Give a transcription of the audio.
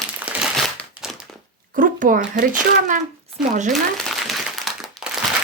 Крупа гречана, смажена.